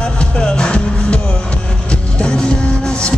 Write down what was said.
I felt before. That night I.